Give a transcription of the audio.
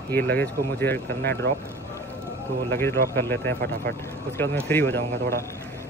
ये लगेज को मुझे करना है ड्रॉप, तो लगेज ड्रॉप कर लेते हैं फटाफट, उसके बाद मैं फ्री हो जाऊँगा थोड़ा।